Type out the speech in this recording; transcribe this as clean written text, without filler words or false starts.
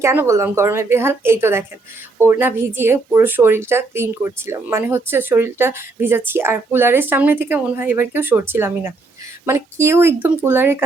কেন বললাম গরমে বেহাল? এই তো দেখেন, ওড়না ভিজিয়ে পুরো শরীরটা ক্লিন করছিলাম, মানে হচ্ছে শরীরটা ভিজাচ্ছি। আর কুলারের সামনে থেকে মনে হয় এবার কেউ সরছিলামই না, মানে কেউ একদম কুলারের।